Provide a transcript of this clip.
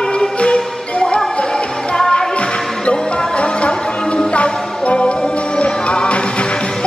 故鄉裏的街，老花兩手沾走布鞋。